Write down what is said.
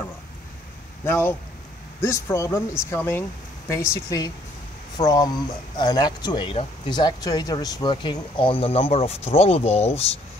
Now, this problem is coming basically from an actuator. This actuator is working on a number of throttle valves.